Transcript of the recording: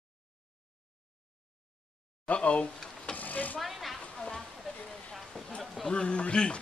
Uh-oh. There's one in Alaska that really fast. Rudy.